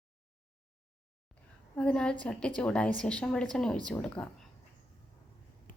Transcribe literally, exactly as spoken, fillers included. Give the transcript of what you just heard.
അതിനാൽ ചട്ടി ചൂടായ ശേഷം വെളിച്ചെണ്ണ ഒഴിച്ചു കൊടുക്കുക.